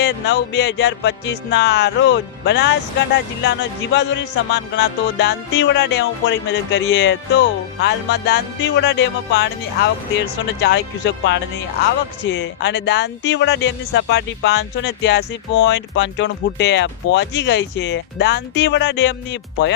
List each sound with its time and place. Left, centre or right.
0.0 s speech: left